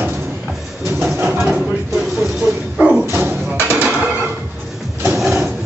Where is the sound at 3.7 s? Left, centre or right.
Centre.